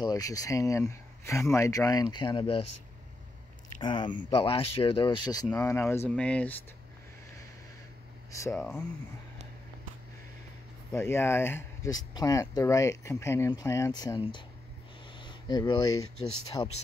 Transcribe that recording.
Just hanging from my drying cannabis. But last year there was just none. I was amazed. So, but yeah, I just plant the right companion plants and it really just helps.